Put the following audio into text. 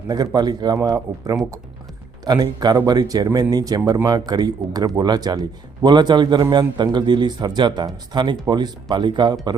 નગરપાલિકામાં ઉપપ્રમુખ અને કારોબારી ચેરમેનની ચેમ્બરમાં કરી ઉગ્ર બોલાચાલી. બોલાચાલી દરમિયાન તંગદિલી સર્જાતા સ્થાનિક પોલીસ પાલિકા પર.